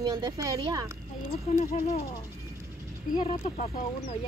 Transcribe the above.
De feria. Ahí no solo. Sí, ya rato pasó uno ya.